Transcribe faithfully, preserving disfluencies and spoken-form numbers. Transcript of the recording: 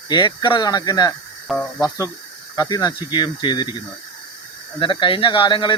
Acre കണക്കിന് വസ്തു കത്തി നശിക്കുകയും ചെയ്തിരിക്കുന്നത്. എന്നിട്ട് കഴിഞ്ഞ കാലങ്ങളിൽ.